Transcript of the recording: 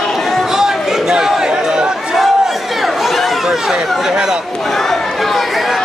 Nice, Marlo. First hand, put the head up.